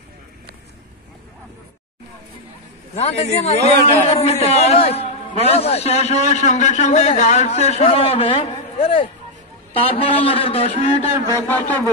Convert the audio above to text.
Boys শেষ হওয়ার সঙ্গে সঙ্গে গার্লসের শুরু হবে। তারপর আমাদের 10 মিনিটের ব্রেকফাস্টের।